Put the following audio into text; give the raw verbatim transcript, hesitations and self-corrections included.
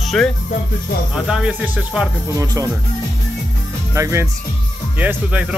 Trzy, Tamty czwarty. A tam jest jeszcze czwarty podłączony. Tak więc jest tutaj trochę.